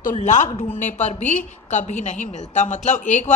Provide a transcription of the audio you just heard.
तो लाख ढूंढने पर भी कभी नहीं मिलता। मतलब एक बार।